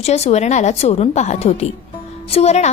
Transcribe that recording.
सुवर्णाला चोरून पाहत होती. सुवर्णा.